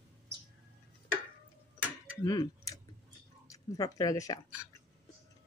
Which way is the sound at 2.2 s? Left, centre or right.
Centre.